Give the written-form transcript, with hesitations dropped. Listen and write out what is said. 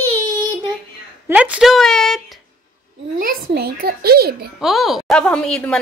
Eid. Let's do it. Let's make a Eid. Oh, अब हम ईद मना।